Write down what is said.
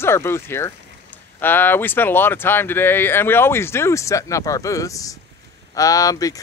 This is our booth here. We spent a lot of time today, and we always do, setting up our booths because